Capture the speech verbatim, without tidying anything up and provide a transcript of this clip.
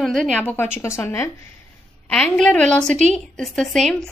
வந்து ஞாபகம் வச்சுக்க சொன்னேன். Angular velocity is the same.